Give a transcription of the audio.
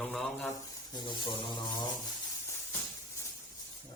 น้องๆครับนี่ลูกโซนน้องๆ